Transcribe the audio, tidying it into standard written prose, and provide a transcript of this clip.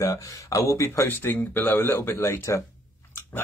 I will be posting below a little bit later.